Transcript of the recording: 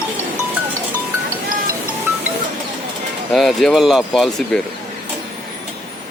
జీవల్లా policy పేరు.